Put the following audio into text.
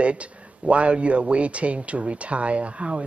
It while you are waiting to retire. How